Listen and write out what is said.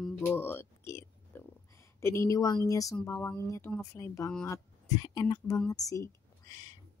Lembut gitu. Dan ini wanginya, sumpah wanginya tuh ngefly banget, enak banget sih.